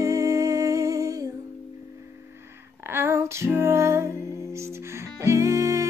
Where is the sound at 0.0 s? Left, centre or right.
Right.